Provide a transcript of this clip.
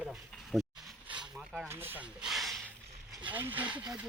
మా కాడ అందరికండి.